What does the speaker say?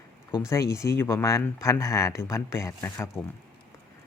ผมใช้ EC อยู่ประมาณ1,500ถึง1,800นะครับผม